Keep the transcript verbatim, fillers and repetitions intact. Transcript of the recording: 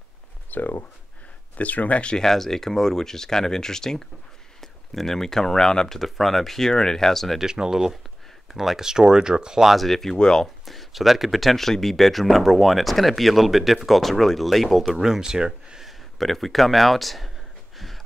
So this room actually has a commode, which is kind of interesting. And then we come around up to the front up here, and it has an additional little kind of like a storage or closet, if you will. So that could potentially be bedroom number one. It's gonna be a little bit difficult to really label the rooms here. But if we come out